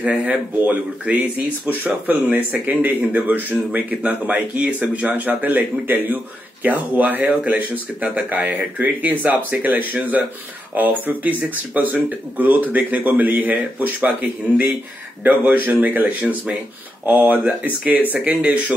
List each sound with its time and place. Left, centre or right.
0.0 s speech: right